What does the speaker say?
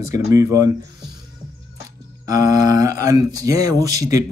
Is going to move on. And yeah, all she did